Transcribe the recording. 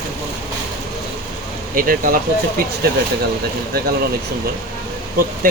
এটার কালারটা হচ্ছে পিচ টাইপের একটা কালার, দেখেন এটার কালার অনেক সুন্দর। প্রত্যেক।